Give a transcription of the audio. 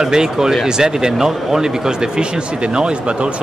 Vehicle is evident not only because the efficiency, the noise, but also